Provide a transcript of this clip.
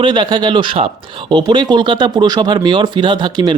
দেখা গেল সাপ। ওপরে কলকাতা পুরসভার মেয়র ফিরহাদ হাকিমের।